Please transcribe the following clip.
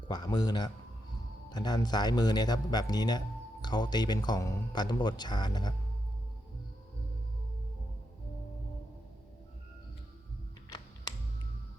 ขวามือนะครับ ทางด้านซ้ายมือเนี่ยครับแบบนี้เนี่ยเขาตีเป็นของพันตำรวจชาญนะครับ